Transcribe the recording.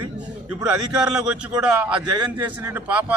ఇప్పుడు అధికారంలోకి వచ్చి కూడా ఆ జగన్ చేసినటువంటి పాప.